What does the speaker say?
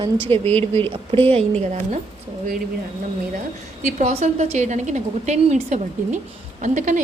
మంచిగా వేడి వేడి అప్పుడే అయింది కదా అన్నం. సో వేడి వేడి అన్నం మీద ఈ ప్రాసెస్ అంతా చేయడానికి నాకు ఒక 10 మినిట్సే పట్టింది. అంతకన్నా.